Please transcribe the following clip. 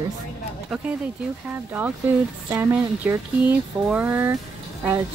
Okay, they do have dog food, salmon jerky for